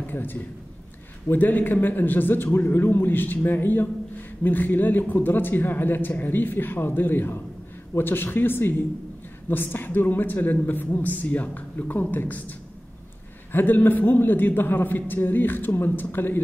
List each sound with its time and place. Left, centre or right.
0.0 s a man's voice: left